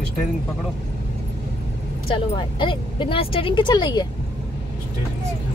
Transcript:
Steering पकड़ो। चलो भाई, अरे बिना स्टीयरिंग के चल रही है। स्टीयरिंग।